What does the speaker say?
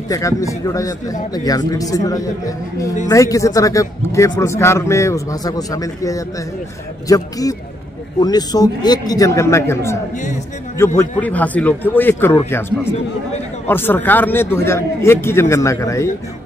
अकादमी से जोड़ा जाता है, न ज्ञानपीठ से जोड़ा जाता है, न ही किसी तरह के पुरस्कार में उस भाषा को शामिल किया जाता है। जबकि 1901 की जनगणना के अनुसार जो भोजपुरी भाषी लोग थे वो 1 करोड़ के आसपास थे और सरकार ने 2001 की जनगणना कराई।